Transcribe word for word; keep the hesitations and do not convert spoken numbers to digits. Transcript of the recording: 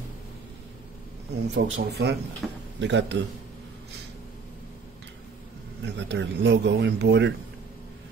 And folks on the front, they got the they got their logo embroidered.